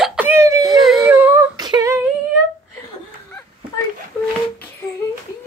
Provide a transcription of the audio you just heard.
Kitty, are you okay? Are you okay?